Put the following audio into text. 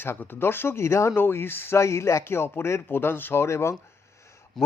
স্বাগত। দর্শক, ইরান ও ইসরায়েল একে অপরের প্রধান শহর এবং